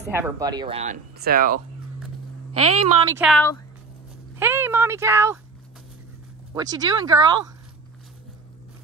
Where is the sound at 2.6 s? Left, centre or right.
Centre.